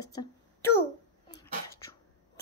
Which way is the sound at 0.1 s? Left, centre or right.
Centre.